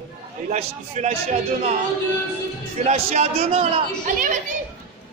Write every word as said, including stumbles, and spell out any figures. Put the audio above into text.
Et il, lâche, il fait lâcher à deux mains. Hein. Il fait lâcher à deux mains là. Allez, vas-y.